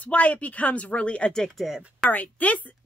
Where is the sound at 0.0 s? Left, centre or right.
Left.